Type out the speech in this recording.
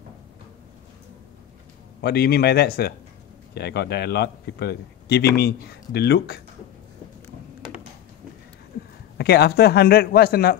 What do you mean by that, sir? Okay, I got that a lot. People giving me the look. Okay, after 100, what's the